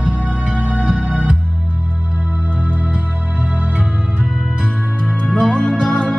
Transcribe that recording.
Non.